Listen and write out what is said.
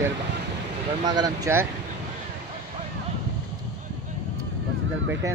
तो गर्मा गर्म चाय, बस इधर बैठे हैं।